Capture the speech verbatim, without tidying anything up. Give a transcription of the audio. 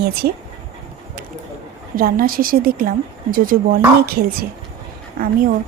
নিয়েছি। রান্না শেষে দেখলাম জোজো বল নিয়ে খেলছে। আমি ওর।